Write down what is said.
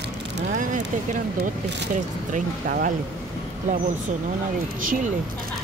Ah, este grandote, 3.30 vale. La bolsonona de chile.